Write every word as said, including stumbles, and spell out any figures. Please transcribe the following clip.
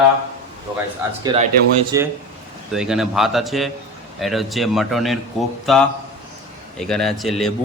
তো গাইস, আজকের আইটেম হয়েছে, তো এখানে ভাত আছে, এটা হচ্ছে মাটনের কোপ্তা, এখানে আছে লেবু।